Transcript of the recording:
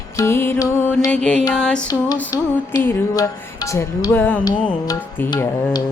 ಕಿರು ನೆಗೆಯ ಸೂಸುತ್ತಿರುವ ಚಲುವ ಮೂರ್ತಿಯ.